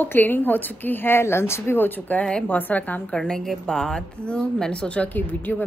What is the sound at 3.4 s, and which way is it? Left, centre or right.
A woman's voice, centre.